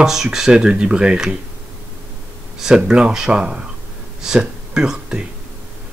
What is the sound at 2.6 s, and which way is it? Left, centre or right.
Speech, centre.